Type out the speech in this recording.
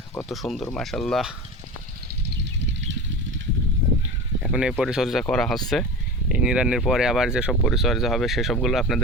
কত সুন্দর মাশাআল্লাহ। এখন এই পরিচর্যা করা হচ্ছে। এই নিড়ানির পরে আবার যেসব পরিচর্যা হবে সেসবগুলো আপনাদের।